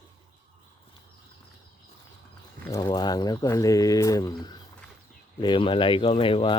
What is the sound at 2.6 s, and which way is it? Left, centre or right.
Speech, centre.